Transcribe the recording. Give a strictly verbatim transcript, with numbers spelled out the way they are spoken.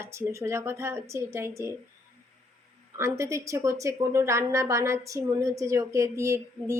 পারছি না। সোজা কথা হচ্ছে এটাই যে আনতে তো ইচ্ছে করছে, কোনো রান্না বানাচ্ছি মনে হচ্ছে যে ওকে দিয়ে দিই।